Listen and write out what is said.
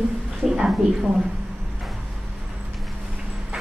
Click Update Form.